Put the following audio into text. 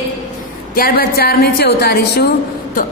ત્યારબાદ 4 નીચે ઉતારીશું તો.